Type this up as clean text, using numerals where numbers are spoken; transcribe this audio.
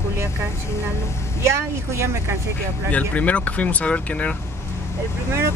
Culiacán, Sinaloa. Ya, hijo, ya me cansé de hablar. ¿Y el primero que fuimos a ver quién era? El primero.